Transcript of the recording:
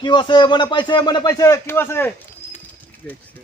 কি আছে মনে পাইছে, মনে পাইছে, কি আছে?